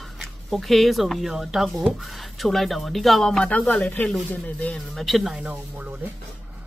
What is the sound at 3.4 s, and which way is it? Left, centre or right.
Speech, left.